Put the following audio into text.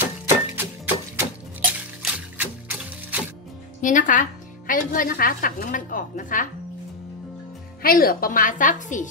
นี่นะคะให้เพื่อนๆนะคะตักน้ำมันออกนะคะ ให้เหลือประมาณสัก4